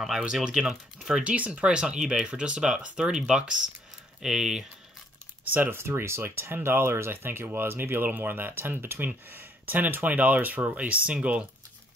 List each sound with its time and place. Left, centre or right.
0.2 s speech: centre
1.2 s speech: right; by 4.6 s centre
5.5 s speech: right
5.8 s speech: right